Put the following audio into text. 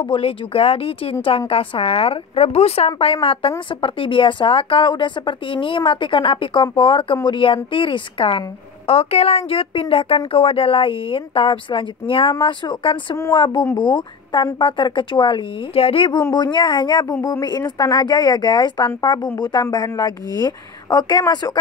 Boleh juga dicincang kasar. Rebus sampai mateng seperti biasa. Kalau udah seperti ini, matikan api kompor, kemudian tiriskan. Oke, lanjut pindahkan ke wadah lain. Tahap selanjutnya, masukkan semua bumbu tanpa terkecuali. Jadi bumbunya hanya bumbu mie instan aja ya guys, tanpa bumbu tambahan lagi. Oke, masukkan.